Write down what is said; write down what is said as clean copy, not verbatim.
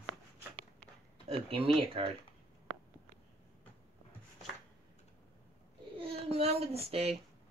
Oh, give me a card. I'm gonna stay.